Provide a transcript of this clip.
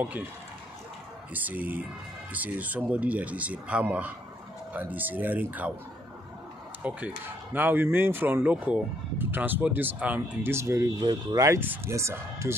Okay. It's a somebody that is a farmer and is rearing cow. Okay. Now you mean from Loko to transport this arm in this very vehicle, right? Yes, sir. To